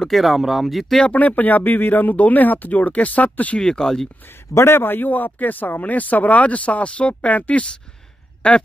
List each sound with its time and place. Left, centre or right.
0.1 s speech: centre
1.0 s speech: left
3.5 s speech: centre
4.6 s speech: left